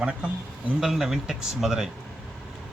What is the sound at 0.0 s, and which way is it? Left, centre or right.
Speech, centre.